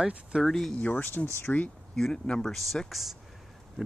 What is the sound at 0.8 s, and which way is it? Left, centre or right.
Speech, left.